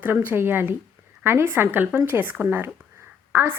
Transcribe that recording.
చేయాలి అని సంకల్పం చేసుకున్నారు. ఆ.